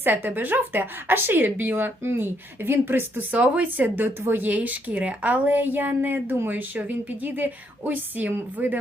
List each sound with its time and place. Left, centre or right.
0.0 s a woman's voice: right
3.3 s a woman's voice: right